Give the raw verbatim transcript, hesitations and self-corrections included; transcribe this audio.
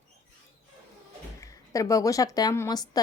तर बघू शकता, मस्त.